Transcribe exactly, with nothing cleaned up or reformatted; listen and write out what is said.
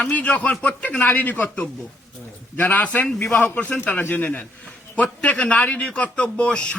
আমি যখন প্রত্যেক নারীরই কর্তব্য, যারা আসেন বিবাহ করছেন তারা জেনে নেন, প্রত্যেক নারীরই কর্তব্য।